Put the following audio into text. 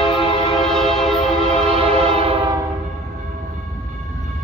(no speech)